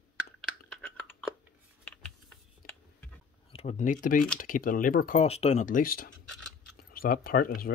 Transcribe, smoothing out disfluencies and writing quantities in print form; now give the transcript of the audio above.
It would need to be to keep the labour cost down at least, because that part is